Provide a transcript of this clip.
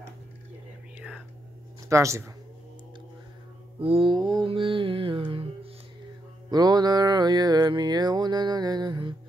Jeremija. Pažljivo. Brother Jeremija.